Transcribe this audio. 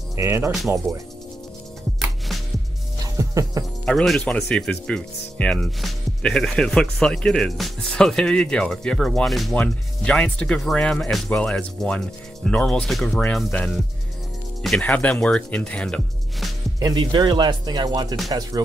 And our small boy. I really just want to see if this boots, and it looks like it is. So there you go. If you ever wanted one giant stick of RAM as well as one normal stick of RAM, then you can have them work in tandem. And the very last thing I want to test real